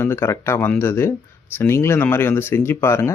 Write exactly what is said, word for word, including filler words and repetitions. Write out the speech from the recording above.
வந்து கரெக்டாக வந்தது. ஸோ நீங்களும் இந்த மாதிரி வந்து செஞ்சு பாருங்கள்.